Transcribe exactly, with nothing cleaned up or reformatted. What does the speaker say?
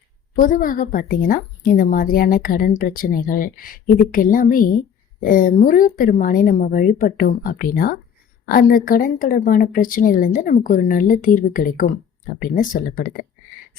பொதுவாக பார்த்தீங்கன்னா இந்த மாதிரியான கடன் பிரச்சனைகள் இதுக்கெல்லாமே முருகப்பெருமானை நம்ம வழிபட்டோம் அப்படின்னா அந்த கடன் தொடர்பான பிரச்சனைகள்லேருந்து நமக்கு ஒரு நல்ல தீர்வு கிடைக்கும் அப்படின்னு சொல்லப்படுது.